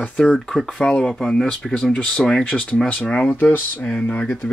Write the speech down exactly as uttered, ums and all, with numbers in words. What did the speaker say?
A third quick follow-up on this because I'm just so anxious to mess around with this and uh, get the